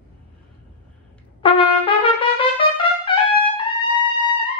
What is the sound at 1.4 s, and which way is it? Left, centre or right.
Trumpet, centre.